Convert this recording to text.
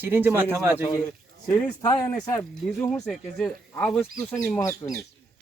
સિરિંજમાં થવા જોઈએ. સિરીઝ થાય. અને સાહેબ, બીજું શું છે કે જે આ વસ્તુ છે ને ઈ મહત્વની છે.